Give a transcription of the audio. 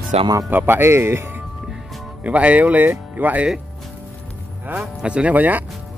Sama Bapak E. Ini Pak E oleh, Pak E. Hah? Hasilnya banyak?